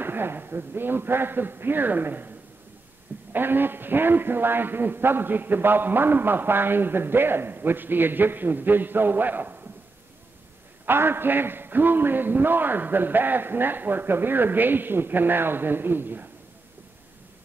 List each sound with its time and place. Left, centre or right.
0.0 s a man's voice: right
3.3 s a man's voice: right
10.9 s a man's voice: right